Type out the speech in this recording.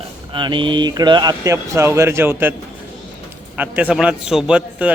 आणि इकडं आत्या वगैरे जेवतात. आत्या सबनात सोबत.